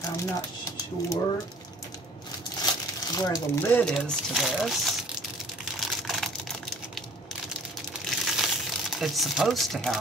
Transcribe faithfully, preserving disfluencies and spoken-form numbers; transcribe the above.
I'm not sure where the lid is to this. It's supposed to have.